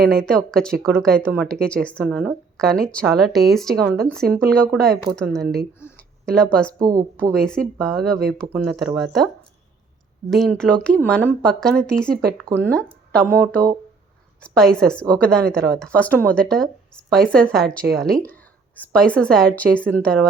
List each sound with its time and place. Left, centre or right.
0.2 s a woman's voice: centre
5.8 s a sound: centre
6.7 s speech: centre
7.3 s a woman's voice: centre
10.2 s a woman's voice: centre
12.5 s speech: centre
12.7 s speech: centre
14.4 s a woman's voice: centre